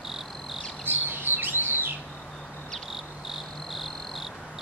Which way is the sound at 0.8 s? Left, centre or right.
Right.